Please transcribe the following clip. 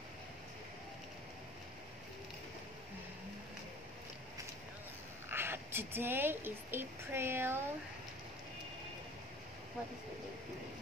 Today is April. What is the date today?